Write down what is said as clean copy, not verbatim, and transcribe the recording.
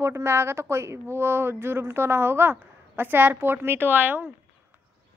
में आ गया तो कोई वो जुर्म तो ना होगा, बस एयरपोर्ट में ही तो आया हूँ।